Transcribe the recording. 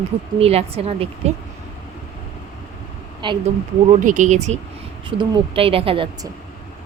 ভূতনি লাগছে না দেখতে? একদম পুরো ঢেকে গেছি, শুধু মুখটাই দেখা যাচ্ছে।